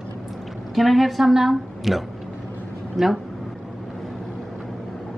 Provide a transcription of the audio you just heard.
Can I have some now? No. No?